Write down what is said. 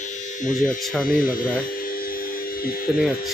मुझे अच्छा नहीं लग रहा है। इतने अच्छे।